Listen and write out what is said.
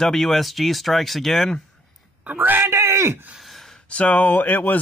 WSG strikes again. Randy! So it was